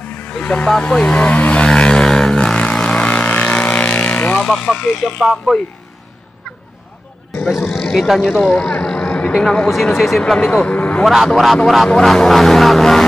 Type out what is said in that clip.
Asian Pacboy, no? Mga bakbak si Asian Pacboy. Guys, kikita nyo to, oh. Titingnan ko kung sino sisimplang dito. Tuwara, tuwara, tuwara, tuwara, tuwara, tuwara, tuwara.